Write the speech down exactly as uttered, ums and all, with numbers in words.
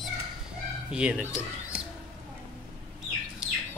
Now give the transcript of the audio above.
ये देखो जी।